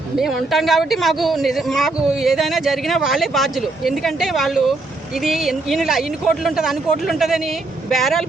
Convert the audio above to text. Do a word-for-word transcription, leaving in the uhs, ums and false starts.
మేము ఉంటాం కాబట్టి మాకు నిజ మాకు ఏదైనా జరిగినా వాళ్ళే బాధ్యులు. ఎందుకంటే వాళ్ళు ఇది ఇన్ని ఇన్ని కోట్లు ఉంటుంది, అన్ని కోట్లు ఉంటుందని బేరాలు.